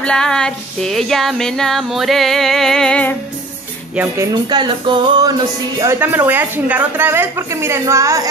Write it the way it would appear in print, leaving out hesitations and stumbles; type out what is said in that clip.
Hablar, de ella me enamoré. Y aunque nunca lo conocí, ahorita me lo voy a chingar otra vez porque miren, no ha